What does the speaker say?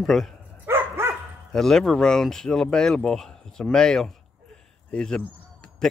That liver roan's still available. It's a male. He's a